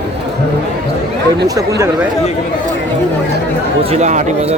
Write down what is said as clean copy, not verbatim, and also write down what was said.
এই মহিষটা কোন জায়গার ভাই? বছিলা হাটি বাজার।